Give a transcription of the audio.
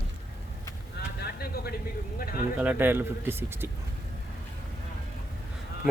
వెనకాల టైర్లు 50-60.